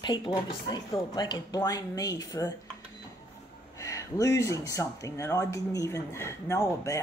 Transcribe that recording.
People obviously thought they could blame me for losing something that I didn't even know about.